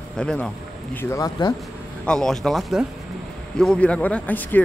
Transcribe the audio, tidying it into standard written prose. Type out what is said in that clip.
Tá vendo, ó? Guichê da Latam, a loja da Latam. E eu vou virar agora à esquerda.